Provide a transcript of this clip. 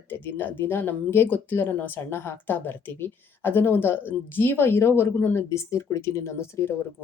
ದಿನ ದಿನ ನಮಗೆ ಗೊತ್ತಿಲ್ಲ, ನಾವು ಸಣ್ಣ ಆಗ್ತಾ ಬರ್ತೀವಿ. ಅದನ್ನು ಒಂದು ಜೀವ ಇರೋವರೆಗೂ ನಾನು ಬಿಸಿನೀರು ಕುಡಿತೀನಿ, ನನ್ನ ಉಸಿರು ಇರೋವರೆಗೂ.